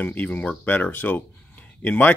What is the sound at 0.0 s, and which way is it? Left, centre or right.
Speech, left.